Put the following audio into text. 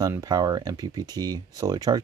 SunPower MPPT solar charge.